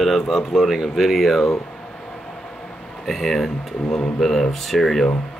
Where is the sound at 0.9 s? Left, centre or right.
Centre.